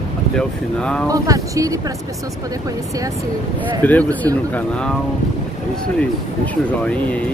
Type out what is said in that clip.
Até o final. Compartilhe para as pessoas poderem conhecer assim. Inscreva-se no canal. É isso aí. Deixa um joinha aí.